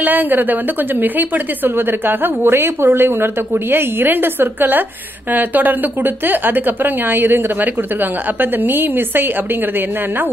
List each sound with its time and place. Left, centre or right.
0.0 s a woman's voice: right